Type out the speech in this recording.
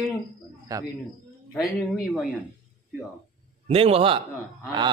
ครับ 41 ใช้หนึ่งมีบ่ยันเชื่อ หนึ่งบ่พ่อ เออ หา